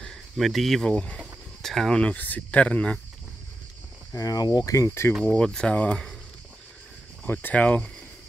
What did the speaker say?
Medieval town of Citerna. Walking towards our hotel.